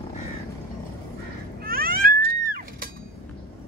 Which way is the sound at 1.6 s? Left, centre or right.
Right.